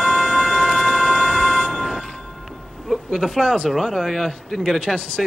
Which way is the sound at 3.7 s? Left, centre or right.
Centre.